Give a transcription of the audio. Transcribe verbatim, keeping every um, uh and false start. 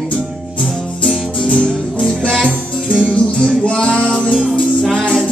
Back to the wild side.